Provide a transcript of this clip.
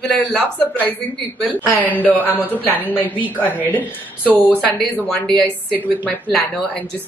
I love surprising people, and I'm also planning my week ahead. So Sunday is the one day I sit with my planner and just